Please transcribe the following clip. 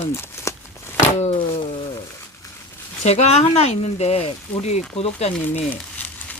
제가 하나 있는데 우리 구독자님이.